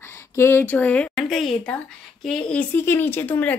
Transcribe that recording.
कि जो है का ये था कि एसी के नीचे तुम रख।